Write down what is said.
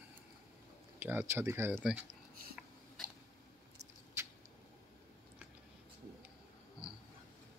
क्या अच्छा दिखाया जाता है।